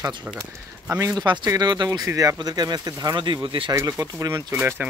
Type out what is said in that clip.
700 টাকা। আমি কিন্তু ফার্স্টে একটা কথা বলছি যে আপনাদেরকে আমি আজকে ধারণা দিব যে শাড়িগুলো কত পরিমাণ চলে আসছে।